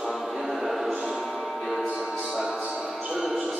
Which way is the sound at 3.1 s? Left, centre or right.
Centre.